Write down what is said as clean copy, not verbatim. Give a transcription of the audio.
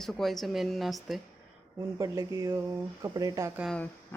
सुकवायचं main असते. ऊन पडलं की कपडे टाका.